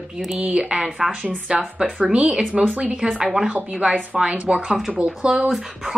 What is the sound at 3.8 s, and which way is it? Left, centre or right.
Speech, right.